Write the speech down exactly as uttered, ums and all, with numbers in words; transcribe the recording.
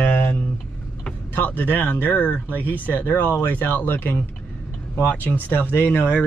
And talk to them. They're, like he said, they're always out looking, watching stuff. They know everything.